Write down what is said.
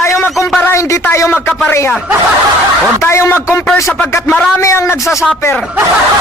Tayo magkumpara, hindi tayo magkapareha. Huwag tayong mag-compare sapagkat marami ang nagsasuffer.